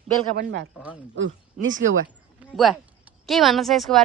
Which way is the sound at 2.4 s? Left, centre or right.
Centre.